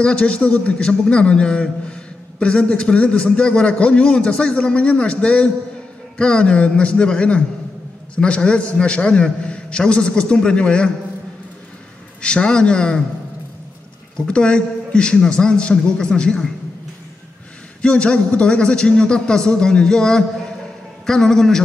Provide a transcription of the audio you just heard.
Kachi tu kixa impugnar na ña presidente, expresidente Santiago ra koo ñuu ntsia 6 de la mañana xindee ka ña na xindee vaꞌa na. Su na xaa ña, xaa uso su costumbre ña va ya. Xaa ña koo kutuꞌva kixi na saa xa ndikoo kasa na xiꞌan. Yoo ncha koo kutuꞌva kasa chiñu tata su toña yoo a kanu na kuni xa.